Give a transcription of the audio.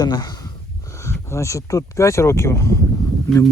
Значить, тут 5 років.